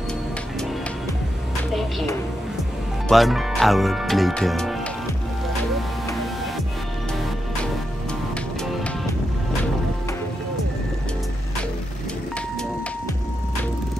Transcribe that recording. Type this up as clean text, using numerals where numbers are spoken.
Thank you. 1 hour later.